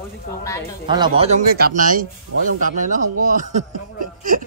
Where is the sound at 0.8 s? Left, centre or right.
Centre.